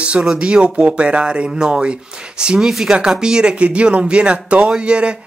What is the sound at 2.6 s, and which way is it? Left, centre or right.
Speech, centre.